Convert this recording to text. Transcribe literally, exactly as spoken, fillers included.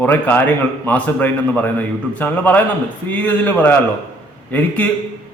കുറെ കാര്യങ്ങൾ master brain എന്ന് പറയുന്ന യൂട്യൂബ് ചാനൽ പറയുന്നുണ്ട്. സീരിയസിൽ പറയാമല്ലോ, എനിക്ക്.